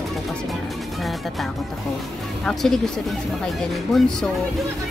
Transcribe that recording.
Ako kasi nga natatakot ako. Actually, gusto rin sumakay dyan ni Bunso.